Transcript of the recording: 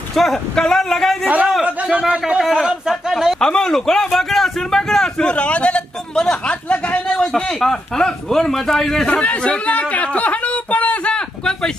Colour લગાવી દીધો સોમા કાકા. અમે લુગડા બગડા છે બગડા છે. તું રવા દે, તું મને હાથ લગાય નહીં હોય. અરે જોર મજા આવી ગઈ. કાઠું હાણું પડે છે. કોઈ પૈસા.